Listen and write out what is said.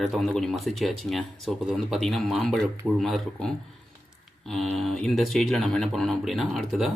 பழத்தை வந்து கொஞ்சம் மசிச்சாச்சுங்க. ஸோ இப்போ இது வந்து பார்த்திங்கன்னா மாம்பழ கூழ் மாதிரி இருக்கும். இந்த ஸ்டேஜில் நம்ம என்ன பண்ணணும் அப்படின்னா, அடுத்ததாக